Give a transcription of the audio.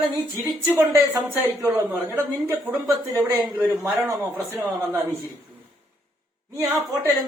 നീ ചിരിച്ചുകൊണ്ടേ സംസാരിക്കുള്ളൂ എന്ന് പറഞ്ഞിട്ട് നിന്റെ കുടുംബത്തിൽ എവിടെയെങ്കിലും ഒരു മരണമോ പ്രശ്നമോ വന്നാൽ നീ ചിരിക്കും. നീ ആ ഫോട്ടോയിൽ.